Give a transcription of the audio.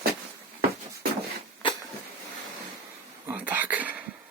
Отак.